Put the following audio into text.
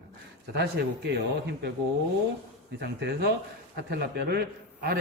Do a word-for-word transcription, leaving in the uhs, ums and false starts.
자, 다시 해볼게요. 힘 빼고 이 상태에서 patella 뼈를 아래.